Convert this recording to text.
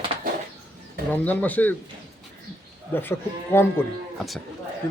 রমজান মাসে ব্যবসা খুব কম করি। আচ্ছা।